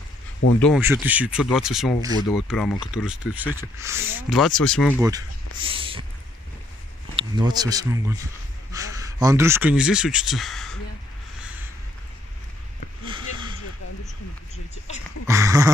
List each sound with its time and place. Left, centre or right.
0.6 s speech: centre
2.2 s speech: centre
5.0 s speech: centre
7.2 s speech: centre
15.2 s speech: centre